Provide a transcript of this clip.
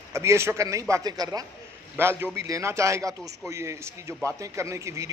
अब ये इस वक्त नहीं बातें कर रहा, बहरहाल जो भी लेना चाहेगा तो उसको ये इसकी जो बातें करने की वीडियो।